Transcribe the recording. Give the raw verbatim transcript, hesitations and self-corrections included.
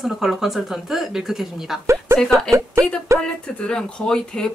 컬러 컨설턴트 밀크캣입니다. 제가 에뛰드 팔레트들은 거의 대부분